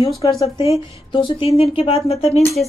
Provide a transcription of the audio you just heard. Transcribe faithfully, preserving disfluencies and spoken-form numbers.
Use कर सकते हैं। दो से तीन दिन के बाद, मतलब मीन्स जैसे।